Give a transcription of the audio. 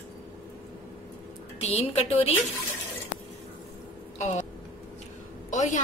3 कटोरी। और यहाँ।